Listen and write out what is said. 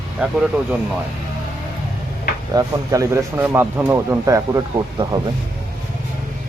Accurate ওজন নয়। তো এখন ক্যালিব্রেশনের মাধ্যমে ওজনটা অ্যাকুরেট করতে হবে।